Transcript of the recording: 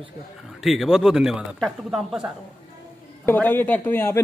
ठीक है, बहुत बहुत धन्यवाद आपका। ट्रैक्टर गोदाम पर आ रहा हूँ। तो बताओ, ये ट्रैक्टर यहाँ पे।